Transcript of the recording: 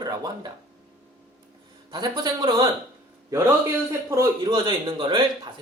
라고 합니다. 다세포 생물은 여러 개의 세포로 이루어져 있는 것을